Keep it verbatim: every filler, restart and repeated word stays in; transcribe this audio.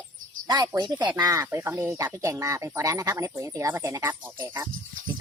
ได้ปุ๋ยพิเศษมาปุ๋ยของดีจากพี่เก่งมาเป็นฟอร์แดนนะครับอันนี้ปุ๋ยอินทรีย์ร้อยเปอร์เซ็นต์นะครับโอเคครับ